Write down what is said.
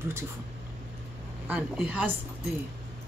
Beautiful, and it has the.